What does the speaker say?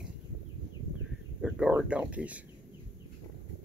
They're guard donkeys.